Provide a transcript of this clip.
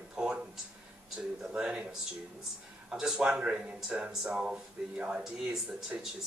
Important to the learning of students. I'm just wondering, in terms of the ideas that teachers